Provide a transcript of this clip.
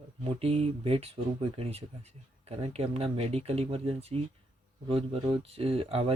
મોટી ભેટ સ્વરૂપે ગણી શકાશે, કારણ કે એમના મેડિકલ ઇમરજન્સી રોજબરોજ આવા.